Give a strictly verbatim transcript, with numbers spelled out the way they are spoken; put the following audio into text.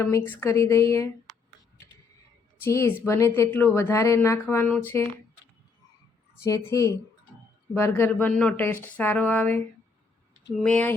Mix કરી દઈએ. Cheese બને તેટલું વધારે નાખવાનું છે, જેથી બર્ગર બનનો ટેસ્ટ સારો આવે. મેં.